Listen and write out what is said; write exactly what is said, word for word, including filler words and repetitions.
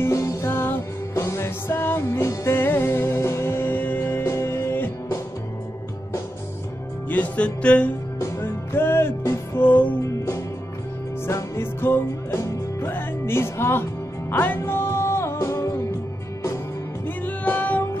Down on a sunny day. Yesterday and day before, sun is cold and rain is hot. I know. We love.